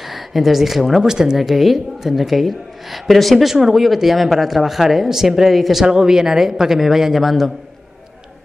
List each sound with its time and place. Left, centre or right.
0.1 s speech: centre
1.0 s a man's voice: centre
1.4 s a woman's voice: centre
3.4 s a man's voice: centre
5.9 s a man's voice: centre